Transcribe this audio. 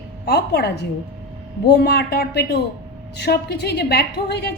অপরাজেয়। বোমা, টর্পেডো সব কিছুই যে ব্যর্থ হয়ে যাচ্ছে।